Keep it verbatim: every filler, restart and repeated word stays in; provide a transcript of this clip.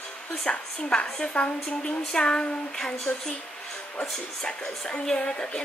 不小心把鞋放进冰箱，看手机，我吃下个深夜的便。